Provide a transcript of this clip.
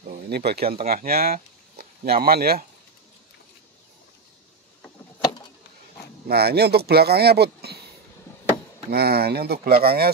Tuh, ini bagian tengahnya nyaman ya. Nah, ini untuk belakangnya, Put. Nah, ini untuk belakangnya.